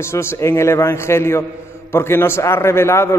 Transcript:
Jesús en el Evangelio, porque nos ha revelado.